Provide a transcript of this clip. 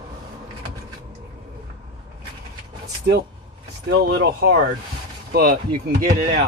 Still a little hard, but you can get it out.